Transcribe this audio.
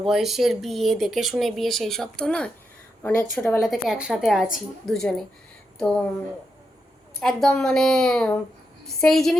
বয়সের বিয়ে, দেখে শুনে বিয়ে, সেই সব তো নয়, অনেক ছোটোবেলা থেকে একসাথে আছি দুজনে। তো একদম মানে সেই জিনিস।